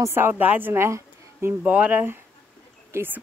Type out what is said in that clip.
Com saudade, né? Embora fiquei super